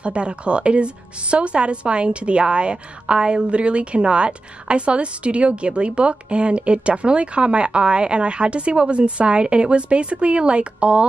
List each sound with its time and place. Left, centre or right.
0.0 s a woman's voice: right